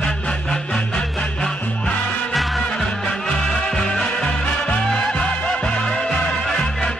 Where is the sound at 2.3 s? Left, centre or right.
Centre.